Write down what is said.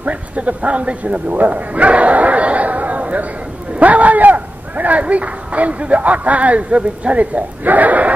Prints to the foundation of the world? Where were you when I reached into the archives of eternity?